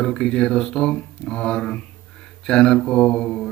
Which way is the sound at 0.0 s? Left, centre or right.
Centre.